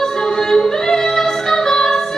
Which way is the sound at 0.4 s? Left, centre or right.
Centre.